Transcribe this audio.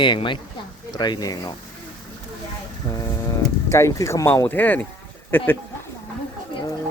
งไหม จ้ะ ไตรแหนงเนาะไก่มันคือขมเมาแท้นี่